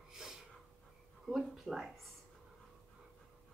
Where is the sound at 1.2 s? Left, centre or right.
Centre.